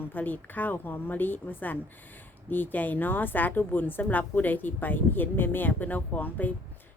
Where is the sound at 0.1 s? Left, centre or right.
Left.